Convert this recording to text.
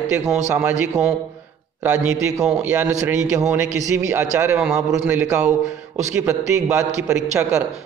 हों, सामाजिक हों, राजनीतिक हों या अन्य श्रेणी के हों, उन्हें किसी भी आचार्य व महापुरुष ने लिखा हो, उसकी प्रत्येक बात की परीक्षा कर।